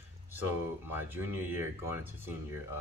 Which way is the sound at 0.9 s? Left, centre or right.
Centre.